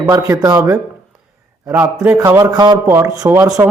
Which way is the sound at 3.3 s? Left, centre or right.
Right.